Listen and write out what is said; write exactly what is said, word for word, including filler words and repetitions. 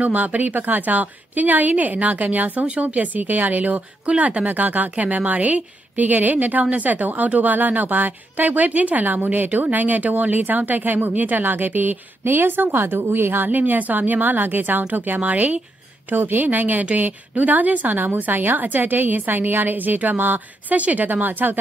တို့မှာ ပဋိပက္ခကြောင့် ပညာရေးနဲ့အနာဂတ်များ ဆုံးရှုံးပျက်စီးခဲ့ရတယ်လို့ ကုလသမဂ္ဂက ခန့်မှန်းပါတယ်။ ပြီးခဲ့တဲ့ နှစ်ထောင့်နှစ်ဆယ့်သုံး အောက်တိုဘာလနောက်ပိုင်း တိုက်ပွဲပြင်းထန်လာမှုနဲ့အတူ နိုင်ငံတဝန်း လေကြောင်းတိုက်ခိုက်မှုမြင့်တက်လာခဲ့ပြီး နေရပ်စွန့်ခွာသူဦးရေဟာ လျင်မြန်စွာမြင့်မားလာခဲ့ကြောင်း ထုတ်ပြန်ပါတယ်။ ထို့ပြင် နိုင်ငံအတွင်း လူသားချင်းစာနာမှုဆိုင်ရာ အကျပ်အတည်းရင်ဆိုင်နေရတဲ့အရေအတွက်မှာ ဆယ့်ရှစ်ဒသမခြောက်